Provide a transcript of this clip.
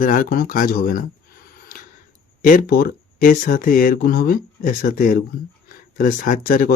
আর কোনো কাজ হবে না। এরপর এর সাথে এর গুণ হবে, এর সাথে এর গুণ, তাহলে 7 4-এ।